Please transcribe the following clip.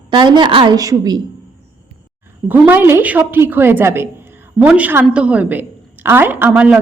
তাইলে আয় শুবি। ঘুমাইলেই সব ঠিক হয়ে যাবে, মন শান্ত হইবে। আয় আমার।